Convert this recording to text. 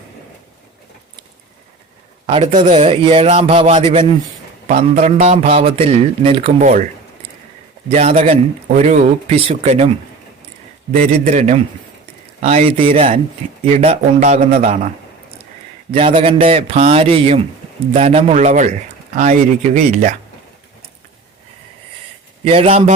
അടുത്തത് ഏഴാം ഭാവാധിപൻ 12-ാം ഭാവത്തിൽ നിൽക്കുമ്പോൾ ജാതകൻ ഒരു പിശുക്കനും ദരിദ്രനും ആയിത്തീരാൻ ഇട ഉണ്ടാകുന്നതാണ്. ജാതകന്റെ ഭാര്യയും ധനമുള്ളവൾ ആയിരിക്കുകയില്ല. ഏഴാം